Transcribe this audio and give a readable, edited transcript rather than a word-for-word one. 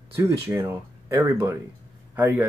To the channel, everybody. How you guys